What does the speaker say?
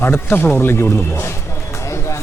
അടുത്ത ഫ്ലോറിലേക്ക് ഇവിടുന്ന് പോകാം.